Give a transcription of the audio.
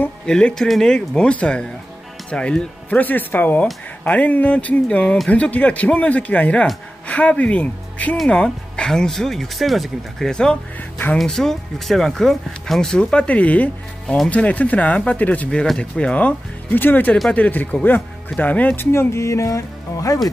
Electronic 몬스터예요. 자, brushless power 안에 있는 변속기가 기본 변속기가 아니라 하비윙, 퀵런, 방수 6셀 변속기입니다. 그래서 방수 6셀만큼 방수 배터리, 엄청나게 튼튼한 배터리로 준비가 됐고요. 6500짜리 배터리 드릴 거고요. 그 다음에 충전기는 하이브리드.